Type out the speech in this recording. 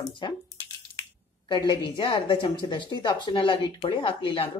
ಚಮಚ ಕಡಲೆ ಬೀಜ ಅರ್ಧ ಚಮಚದಷ್ಟು. ಇದು ಆಪ್ಷನಲ್ ಆಗಿ ಇಟ್ಕೊಳ್ಳಿ, ಹಾಕ್ಲಿಲ್ಲ ಅಂದ್ರೂ.